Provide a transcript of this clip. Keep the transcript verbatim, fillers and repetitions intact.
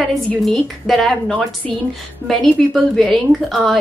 That is unique, that I have not seen many people wearing uh,